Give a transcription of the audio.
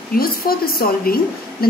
Used for the solving the